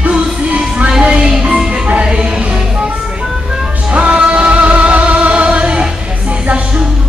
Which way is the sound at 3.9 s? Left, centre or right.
Right.